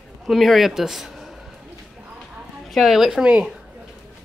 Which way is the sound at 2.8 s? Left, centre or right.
Centre.